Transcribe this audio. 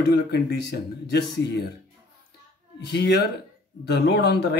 Particular condition, just see here. Here the load on the right.